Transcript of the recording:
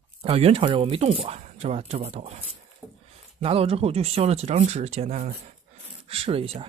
啊，原厂人我没动过这把刀，拿到之后就削了几张纸，简单试了一下。